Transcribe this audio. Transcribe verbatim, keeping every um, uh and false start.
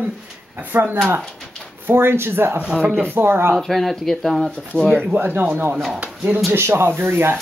From the four inches up, from the Okay. floor up. I'll try not to get down at the floor. Yeah, well, no, no, no. It'll just show how dirty I,